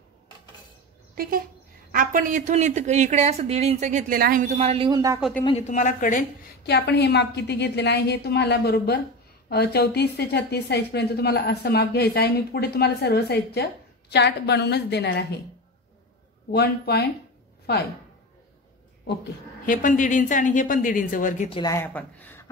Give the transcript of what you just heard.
ठीक आहे, आपण इथून इकडे असं 1.5 इंच घेतलेलं आहे. मी तुम्हाला लिहून दाखवते म्हणजे तुम्हाला कळेल की आपण हे माप किती घेतलेलं आहे. हे तुम्हाला बरोबर 34 ते 36 साईजपर्यंत तुम्हाला असं माप घ्यायचं आहे. मी पुढे तुम्हाला सर्व साईजचं चार्ट बनवूनच देणार आहे. 1.5, ओके. हे पण 1.5 इंच आणि हे पण 1.5 इंच वर घेतलेलं आहे आपण.